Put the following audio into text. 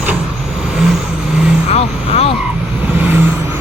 เอา เอา